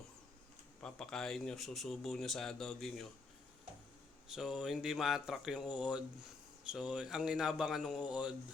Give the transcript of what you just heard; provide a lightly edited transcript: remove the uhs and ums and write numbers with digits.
Papakain nyo, susubo nyo sa doggy nyo. So, hindi ma-attract yung uod. So, ang inabangan ng uod,